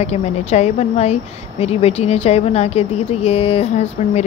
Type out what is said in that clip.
के मैंने चाय बनवाई, मेरी बेटी ने चाय बना के दी। तो ये हस्बैंड मेरे।